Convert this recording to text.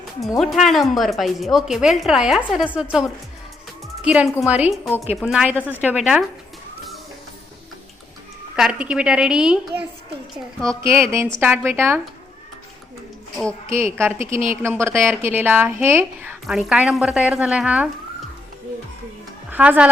मोठा नंबर पाहिजे. ओके, वेल ट्राय हा सरस्वत समोर किरण कुमारी. ओके, पुन्हा आहे तसंच ठेव बेटा. कार्तिकी बेटा, ready? Yes, teacher. Okay, then start बेटा. ओके, कार्तिकीने एक नंबर तयार केलेला आहे आणि काय नंबर तयार झालाय हा? हा झाला.